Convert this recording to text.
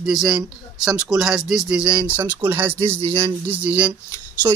Design, some school has this design, some school has this design, this design. So.